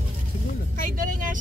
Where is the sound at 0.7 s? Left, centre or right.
Right.